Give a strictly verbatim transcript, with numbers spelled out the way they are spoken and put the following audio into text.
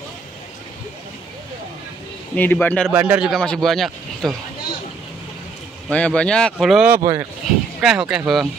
Ini di bandar-bandar juga masih banyak tuh. Banyak-banyak, bolo, banyak. Oke, oke, bawang.